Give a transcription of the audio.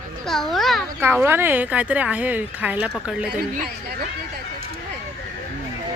कावळा. कावळा नाही, काहीतरी आहे खायला पकडले त्यांनी.